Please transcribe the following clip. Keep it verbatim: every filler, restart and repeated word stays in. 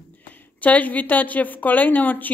Cześć, witajcie w kolejnym odcinku.